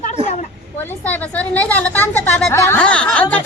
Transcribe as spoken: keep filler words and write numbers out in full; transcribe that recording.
Police साहेब sorry, नाही झालं तर आमच्या ताब्यात द्या. हा, आमच्या.